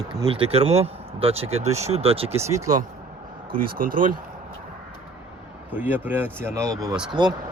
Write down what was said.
Мультикермо, датчики дощу, датчики світла, круїз-контроль. Є проекція на лобове скло.